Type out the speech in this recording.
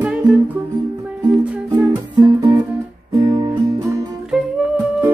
맑은 꿈을 찾아서 우리.